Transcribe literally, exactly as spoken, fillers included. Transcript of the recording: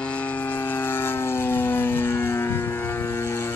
(no speech)